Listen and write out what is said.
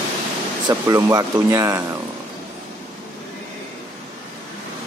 Sebelum waktunya.